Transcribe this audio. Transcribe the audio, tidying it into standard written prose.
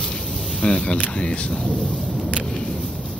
Ahí está.